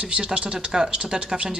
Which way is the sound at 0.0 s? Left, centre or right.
Right.